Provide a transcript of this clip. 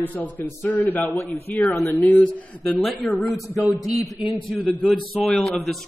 Yourselves concerned about what you hear on the news, then let your roots go deep into the good soil of the